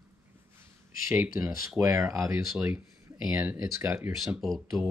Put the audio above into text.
Shaped in a square, obviously, and it's got your simple door.